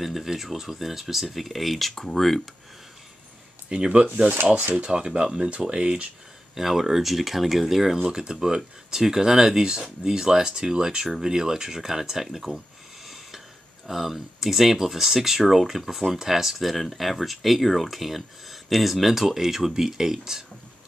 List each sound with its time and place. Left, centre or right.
0.0 s speech: centre
3.6 s speech: right
6.5 s speech: centre